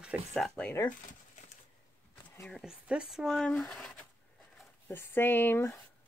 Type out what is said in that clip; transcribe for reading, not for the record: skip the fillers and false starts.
Fix that later. Here is this one. The same.